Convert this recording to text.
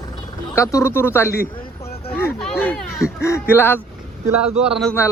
का तुरु तुरु चालली? तिला आज दोरानच नाही.